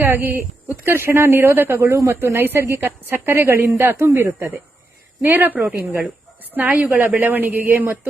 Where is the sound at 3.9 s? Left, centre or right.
Right.